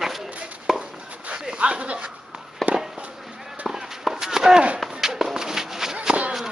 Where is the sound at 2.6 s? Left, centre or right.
Centre.